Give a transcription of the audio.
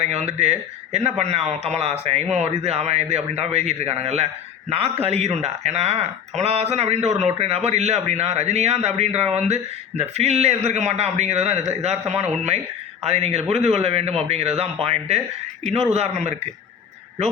இங்கே வந்துட்டு என்ன பண்ண அவன் கமலஹாசன், இவன் ஒரு இது அவன் இது அப்படின்ற பேசிகிட்டு இருக்கானுங்கல்ல, நாக்கு அழுகிருண்டா. ஏன்னா கமலஹாசன் அப்படின்ற ஒரு ஒற்றை நபர் இல்லை அப்படின்னா ரஜினிகாந்த் அப்படின்றவன் வந்து இந்த ஃபீல்டிலே இருந்திருக்க மாட்டான் அப்படிங்கிறது தான் யதார்த்தமான உண்மை. அதை நீங்கள் புரிந்து கொள்ள வேண்டும் அப்படிங்கிறது தான் பாயிண்ட்டு. இன்னொரு உதாரணம் இருக்குது.